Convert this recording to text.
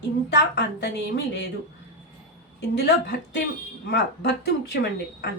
ఇంత అంతనేమీ లేదు. ఇందులో భక్తి ముఖ్యమండి.